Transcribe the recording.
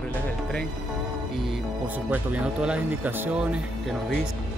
Rieles del tren y por supuesto viendo todas las indicaciones que nos dicen.